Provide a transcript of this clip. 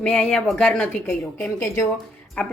મેં અહીંયા વઘાર નથી કર્યો, કેમ કે જો આપણે